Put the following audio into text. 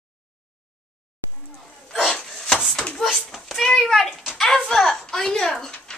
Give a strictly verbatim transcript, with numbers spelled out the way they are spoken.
Ugh, it's the worst ferry ride ever! I know.